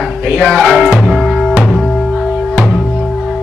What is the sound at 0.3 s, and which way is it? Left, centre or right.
Speech, right.